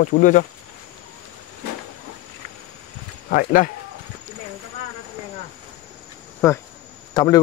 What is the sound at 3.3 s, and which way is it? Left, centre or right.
Speech, left.